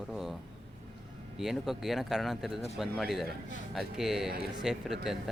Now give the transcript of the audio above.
ಅವರು ಏನಕ್ಕೋ ಏನೋ ಕಾರಣಾಂತರದಿಂದ ಬಂದ್ ಮಾಡಿದ್ದಾರೆ. ಅದಕ್ಕೆ ಇಲ್ಲಿ ಸೇಫ್ ಇರುತ್ತೆ ಅಂತ.